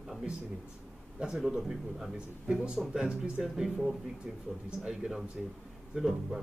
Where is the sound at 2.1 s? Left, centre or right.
Centre.